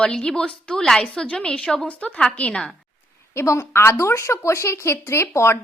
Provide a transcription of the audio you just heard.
Golgi বস্তু, lysosome এই সমস্ত থাকে না। এবং আদর্শ কোষের ক্ষেত্রে।